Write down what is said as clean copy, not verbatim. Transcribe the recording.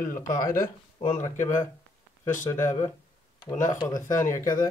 القاعدة ونركبها في السدابة، ونأخذ الثانية كذا.